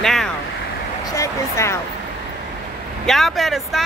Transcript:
Now, check this out. Y'all better stop.